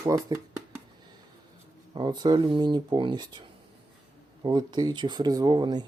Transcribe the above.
Пластик. А оце алюміній повністю. Литий чи фрезований.